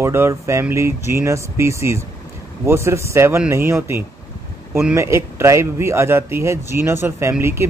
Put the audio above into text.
Order, family, genus, species, वो सिर्फ 7 नहीं होती, उनमें एक ट्राइब भी आ जाती है जीनस और फैमिली के।